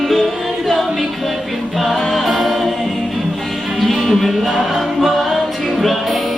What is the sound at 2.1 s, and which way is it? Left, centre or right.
Music, centre.